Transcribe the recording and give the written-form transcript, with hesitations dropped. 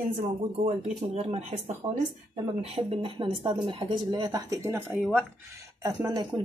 كنز موجود جوه البيت من غير ما نحس خالص. لما بنحب ان إحنا نستخدم الحاجات دي بنلاقيها تحت ايدينا في اي وقت. أتمنى يكون.